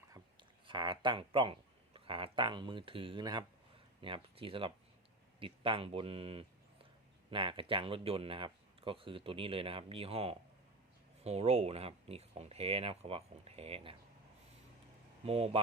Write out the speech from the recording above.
ครับขาตั้งกล้องขาตั้งมือถือนะครับ นะครับที่สำหรับ ติดตั้งบน หน้ากระจังรถยนต์นะครับ ก็คือตัวนี้เลยนะครับ ยี่ห้อ โฮโร่นะครับ นี่ของแท้นะครับเขาว่าของแท้นะครับ โมบ